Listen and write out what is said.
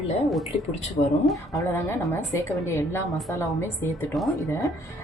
ஒட்டி பிடிச்சி வரும். அவ்வளோதாங்க, நம்ம சேர்க்க வேண்டிய எல்லா மசாலாவுமே சேர்த்துட்டோம். இதை